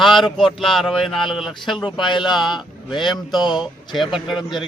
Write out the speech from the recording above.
6,64,00,000 రూపాయల వ్యయంతో చేపట్టడం జరిగింది.